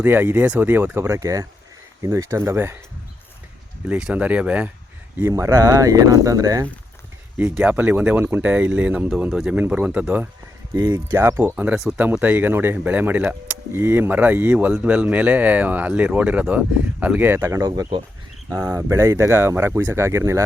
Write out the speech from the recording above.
ಇದೇ ಸೌದೆಯ ಹೊತ್ಕೊಬರೋಕ್ಕೆ ಇನ್ನೂ ಇಷ್ಟೊಂದವೆ, ಇಲ್ಲಿ ಇಷ್ಟೊಂದು ಅರಿಯವೆ. ಈ ಮರ ಏನು ಅಂತಂದರೆ, ಈ ಗ್ಯಾಪಲ್ಲಿ ಒಂದೇ ಒಂದು ಕುಂಟೆ ಇಲ್ಲಿ ನಮ್ಮದು ಒಂದು ಜಮೀನು ಬರುವಂಥದ್ದು. ಈ ಗ್ಯಾಪು ಅಂದರೆ ಸುತ್ತಮುತ್ತ ಈಗ ನೋಡಿ ಬೆಳೆ ಮಾಡಿಲ್ಲ. ಈ ಮರ ಈ ಹೊಲದ ಮೇಲೆ ಅಲ್ಲಿ ರೋಡ್ ಇರೋದು, ಅಲ್ಲಿಗೆ ತಗೊಂಡೋಗ್ಬೇಕು. ಬೆಳೆ ಇದ್ದಾಗ ಮರ ಕುಯ್ಸೋಕ್ಕಾಗಿರ್ಲಿಲ್ಲ.